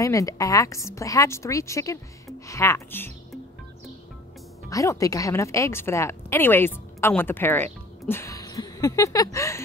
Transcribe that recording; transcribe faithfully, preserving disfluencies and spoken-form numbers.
Diamond axe, hatch three chicken, hatch. I don't think I have enough eggs for that. Anyways, I want the parrot.